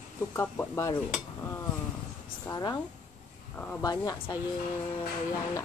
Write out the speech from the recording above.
Tukar pot baru. Sekarang banyak saya yang nak.